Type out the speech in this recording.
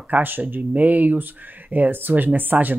Caixa de e-mails, suas mensagens.